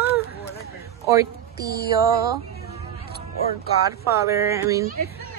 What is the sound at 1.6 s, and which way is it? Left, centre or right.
Music, left.